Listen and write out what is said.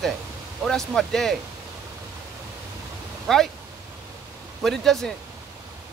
That? Oh, that's my dad. Right? But it doesn't.